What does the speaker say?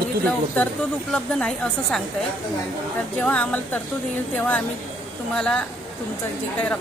तरतूद उपलब्ध नाही असं सांगताय. तर जेव्हा आम्हाला तरतूद येईल तेव्हा आम्ही तुम्हाला तुमचं जे काही.